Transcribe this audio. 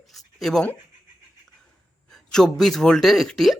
এবং 24 ভোল্টের একটি।